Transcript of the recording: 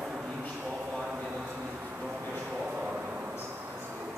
Für jeden Sportwagen, der natürlich noch mehr Sportwagen hat.